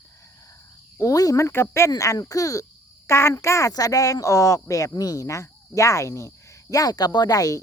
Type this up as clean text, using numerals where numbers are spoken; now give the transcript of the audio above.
อุ้ย มันก็เป็นอันคือการกล้าแสดงออกแบบนี้นะ ยายนี่ ยายก็บ่ได้